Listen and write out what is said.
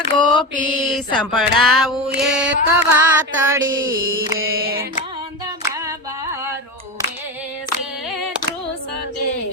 ગોપી સંભળાવું એક વાતડી રે. નંદ બાબા રોવે છે ધ્રુસકે.